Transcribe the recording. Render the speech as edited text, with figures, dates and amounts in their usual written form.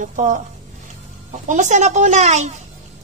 Po. Kumusta na po, Nay?